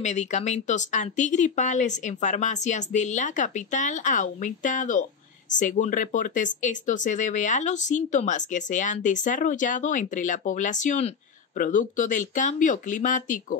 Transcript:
Medicamentos antigripales en farmacias de la capital ha aumentado. Según reportes, esto se debe a los síntomas que se han desarrollado entre la población, producto del cambio climático.